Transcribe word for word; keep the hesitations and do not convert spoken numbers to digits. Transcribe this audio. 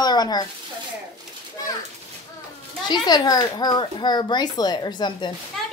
Color on her. Her hair, right? She said her, her, her bracelet or something.